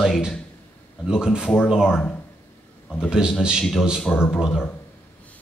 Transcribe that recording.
And looking forlorn on the business she does for her brother.